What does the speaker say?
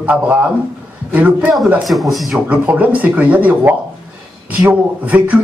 Abraham est le père de la circoncision. Le problème, c'est qu'il y a des rois qui ont vécu.